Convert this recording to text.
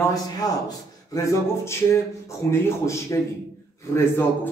Nice house. رضا گفت چه خونه خوشگلی. رضا گفت.